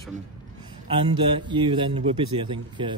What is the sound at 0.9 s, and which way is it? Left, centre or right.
Speech, centre.